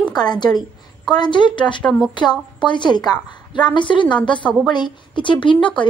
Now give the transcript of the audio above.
କଳାଞ୍ଜଳି। କଳାଞ୍ଜଳି ଟ୍ରଷ୍ଟର ମୁଖ୍ୟ ପରିଚାଳିକା ରାମେଶ୍ୱରୀ ନନ୍ଦ ସବୁବେଳେ କିଛି ଭିନ୍ନ କରି।